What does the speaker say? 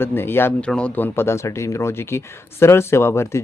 या मित्रांनो दोन पदांसाठी मित्रांनो जी की सरळ सेवा भरती.